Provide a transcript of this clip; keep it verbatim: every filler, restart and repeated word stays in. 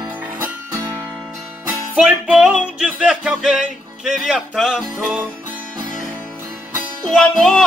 Foi bom dizer que alguém queria tanto. O amor.